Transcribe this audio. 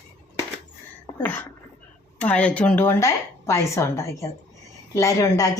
വാഴച്ചുണ്ട് കൊണ്ട് പായസം ഉണ്ടാക്കിയത്. എല്ലാവരും ഉണ്ടാക്കി.